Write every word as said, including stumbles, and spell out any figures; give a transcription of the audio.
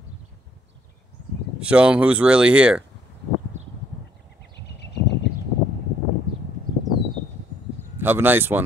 Show 'em who's really here. Have a nice one.